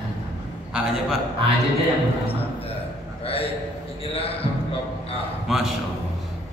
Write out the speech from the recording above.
A aja, Pak. A aja dia yang pertama. Baik, inilah amplop A. Masya Allah.